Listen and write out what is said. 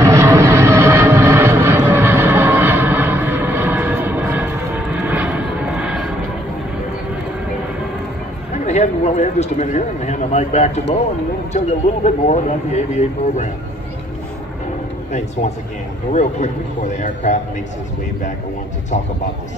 I'm going to hand, well, we have just a minute here. I'm going to hand the mic back to Bo and let him tell you a little bit more about the AV-8 program. Thanks once again. But real quick before the aircraft makes its way back, I want to talk about the